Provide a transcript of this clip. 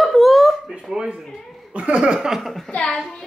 Beach Boys and Dad.